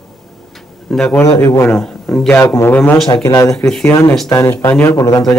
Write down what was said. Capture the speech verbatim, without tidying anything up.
De acuerdo, y bueno, ya como vemos aquí en la descripción está en español, por lo tanto ya